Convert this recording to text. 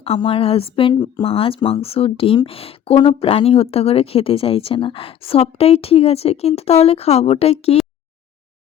আমার হাজব্যান্ড মাছ, মাংস, ডিম কোনো প্রাণী হত্যা করে খেতে চাইছে না। সবটাই ঠিক আছে, কিন্তু তাহলে খাবোটা কি?